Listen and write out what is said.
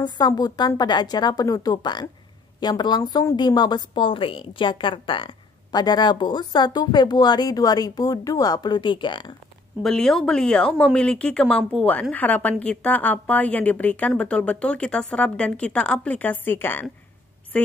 Sambutan pada acara penutupan yang berlangsung di Mabes Polri, Jakarta, pada Rabu 1 Februari 2023. Beliau-beliau memiliki kemampuan, harapan kita apa yang diberikan betul-betul kita serap dan kita aplikasikan.